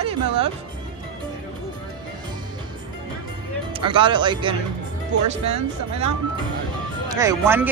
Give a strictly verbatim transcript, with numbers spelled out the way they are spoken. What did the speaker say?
My love. I got it like in four spins, something like that. Okay, one game.